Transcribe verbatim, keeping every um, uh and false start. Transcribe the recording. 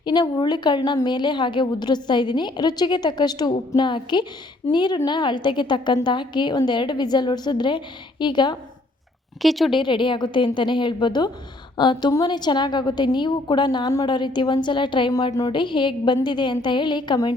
ಇನ್ನು ಹುರುಳಿಕಾಳನ್ನ ಮೇಲೆ ಹಾಗೆ ಉದುರಿಸ್ತಾ ಇದ್ದೀನಿ. ರುಚಿಗೆ ತಕ್ಕಷ್ಟು ಉಪ್ಪನ್ನ ಹಾಕಿ ನೀರನ್ನು ಅಳತೆಗೆ ತಕ್ಕಂತ ಹಾಕಿ ಒಂದೆರಡು ವಿಸಲ್ ಹೊಡ್ಸಿದ್ರೆ ಈಗ ಕಿಚಡಿ ರೆಡಿ ಆಗುತ್ತೆ ಅಂತಲೇ ಹೇಳ್ಬೋದು. ತುಂಬಾ ಚೆನ್ನಾಗಾಗುತ್ತೆ. ನೀವು ಕೂಡ ನಾನು ಮಾಡೋ ರೀತಿ ಒಂದು ಸಲ ಟ್ರೈ ಮಾಡಿ ನೋಡಿ, ಹೇಗೆ ಬಂದಿದೆ ಅಂತ ಹೇಳಿ ಕಮೆಂಟ್.